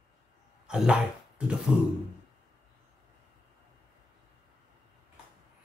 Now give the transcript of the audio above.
A life to the full.